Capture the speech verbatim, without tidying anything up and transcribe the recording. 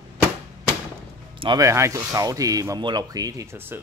Nói về hai triệu sáu thì mà mua lọc khí thì thực sự.